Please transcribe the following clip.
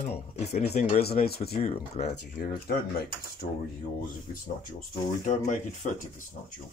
If anything resonates with you, I'm glad to hear it. Don't make the story yours if it's not your story. Don't make it fit if it's not your